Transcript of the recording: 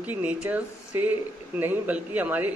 कि नेचर से नहीं बल्कि हमारे।